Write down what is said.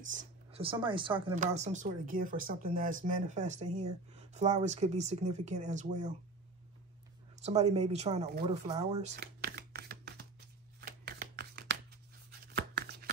So somebody's talking about some sort of gift or something that's manifesting here. Flowers could be significant as well. Somebody may be trying to order flowers.